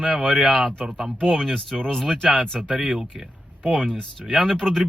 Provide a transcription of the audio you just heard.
Варіатор, там повністю розлетяться тарілки. Повністю. Я не про.